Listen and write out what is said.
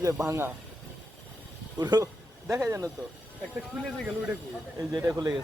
যে ভাঙা পুরো দেখা যায় না তো। একটা খুলে যে গেল, ওটা কই? এই যে এটা খুলে গেছে।